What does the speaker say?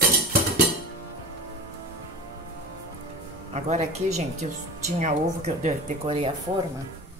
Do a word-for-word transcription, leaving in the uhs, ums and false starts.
Agora aqui, gente, eu tinha ovo que eu decorei a forma.